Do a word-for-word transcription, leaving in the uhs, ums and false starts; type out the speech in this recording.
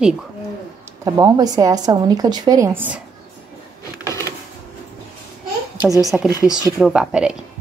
Trigo, tá bom? Vai ser essa a única diferença. Vou fazer o sacrifício de provar, peraí.